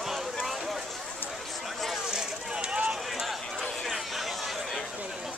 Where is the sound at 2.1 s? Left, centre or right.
Right.